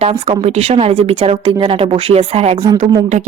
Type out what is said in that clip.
Dance competition. আর এই যে বিচারক তিনজন একটা বসিয়ে আছে, আর একজন তো মুখ ঢাকি।